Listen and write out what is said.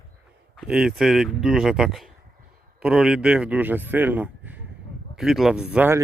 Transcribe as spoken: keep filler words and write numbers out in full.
Я її цей рік дуже так прорідив дуже сильно. Квітла взагалі.